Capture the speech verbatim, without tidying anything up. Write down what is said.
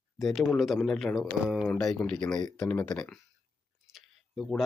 ഇത് ഏറ്റവും കൂടുതൽ തമിഴ്നാട്ടിലാണ് ഉണ്ടായിക്കൊണ്ടിരിക്കുന്നത് തണ്ണിമത്തന്. ഇത് കൂടാതെ.